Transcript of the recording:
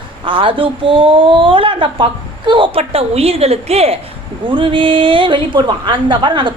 அது போல அந்த பக்குவப்பட்ட உயிர்களுக்கு குருவே வெளிப்படுவான். அந்த பாருங்க, அந்த